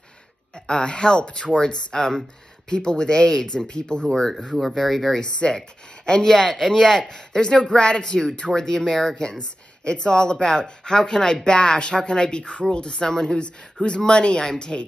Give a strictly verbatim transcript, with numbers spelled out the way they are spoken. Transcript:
uh, help towards um, people with AIDS and people who are who are very, very sick. And yet, and yet, there's no gratitude toward the Americans. It's all about how can I bash, how can I be cruel to someone whose whose money I'm taking.